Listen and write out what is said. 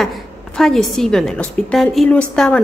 Fallecido en el hospital y lo estaban.